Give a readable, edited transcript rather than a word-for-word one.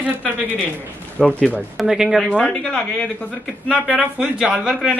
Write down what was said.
75 रुपए की रेंज में। रोकती भाई हम देखेंगे नेक्स्ट आर्टिकल आ गया, ये देखो सर कितना प्यारा फुल जाल वर्क रहने।